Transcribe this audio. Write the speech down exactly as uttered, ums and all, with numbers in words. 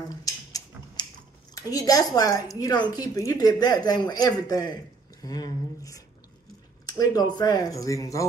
You, that's why you don't keep it. You dip that thing with everything. Mm-hmm. It go fast. Cause it can go.